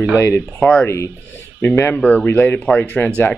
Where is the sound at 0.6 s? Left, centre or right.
Centre.